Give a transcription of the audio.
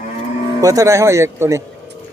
เปิดเท่าไหรห้อยเอกตัวนี้